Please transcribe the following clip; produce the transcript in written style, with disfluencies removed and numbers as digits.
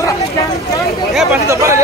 ఏ బండి.